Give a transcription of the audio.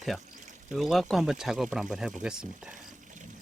같아요. 요거 갖고 한번 작업을 한번 해보겠습니다.